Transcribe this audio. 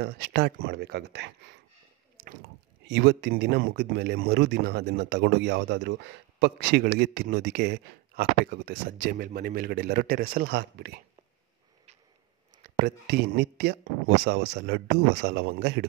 Start ಮಾಡಬೇಕಾಗುತ್ತೆ. ಇವತ್ತಿನ ದಿನ ಮುಗಿದ ಮೇಲೆ ಮರುದಿನ ಅದನ್ನು ತಗೊಂಡೋಗಿ ಯಾವುದಾದ್ರೂ ಪಕ್ಷಿಗಳಿಗೆ ತಿನ್ನೋದಕ್ಕೆ ಹಾಕಬೇಕಾಗುತ್ತೆ. ಸಜ್ಜೆ ಮೇಲೆ ಮನೆ ಮೇಲ್ಗಡೆ ಎಲ್ಲರೂ ಟೆರೆಸಲ್ಲಿ ಹಾಕಿಬಿಡಿ. ಪ್ರತಿನಿತ್ಯ ಹೊಸ ಹೊಸ ಲಡ್ಡು, ಹೊಸ ಲವಂಗ ಇಡಬೇಕು.